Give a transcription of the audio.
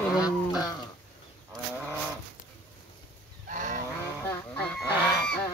Zoo.